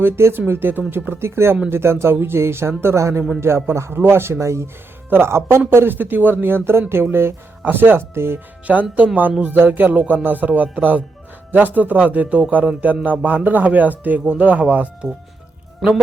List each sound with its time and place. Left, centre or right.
0.0 s speech: right
1.7 s speech: right
5.0 s speech: right
8.6 s a man's voice: right